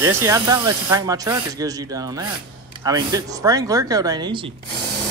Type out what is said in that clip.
Jesse, I'd about let you paint my truck as good as you done on that. I mean, spraying clear coat ain't easy.